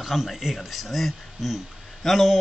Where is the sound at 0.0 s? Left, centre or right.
Centre.